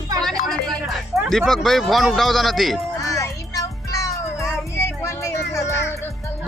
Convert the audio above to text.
દીપકભાઈ phone ઉઠાવતા નથી.